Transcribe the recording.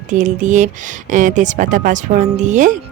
তেল দিয়ে তেজপাতা পাঁচফোড়ন দিয়ে।